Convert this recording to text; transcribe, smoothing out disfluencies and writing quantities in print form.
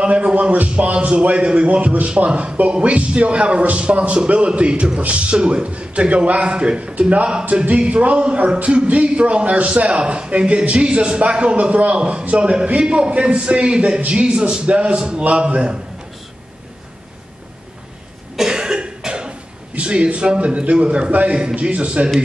Everyone responds the way that we want to respond, but we still have a responsibility to pursue it, to go after it, to not to dethrone or to dethrone ourselves and get Jesus back on the throne so that people can see that Jesus does love them. You see, it's something to do with their faith. And Jesus said to